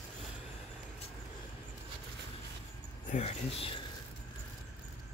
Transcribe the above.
There it is.